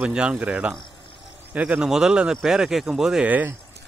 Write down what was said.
பஞ்சாங்கிற இடம். எனக்கு அந்த முதல்ல அந்த பேரை கேட்கும்போதே